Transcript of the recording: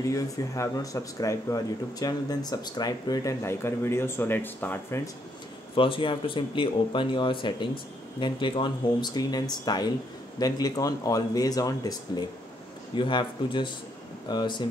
Video. If you have not subscribed to our YouTube channel, then subscribe to it and like our video. So let's start, friends. First, you have to simply open your settings, then click on home screen and style, then click on always on display. You have to just